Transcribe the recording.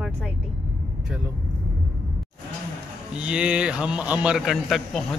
चलो, ये हम अमरकंटक पहुंच।